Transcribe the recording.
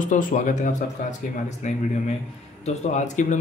दोस्तों स्वागत है आप सबका आज के हमारे इस नई वीडियो में। दोस्तों आज की वीडियो।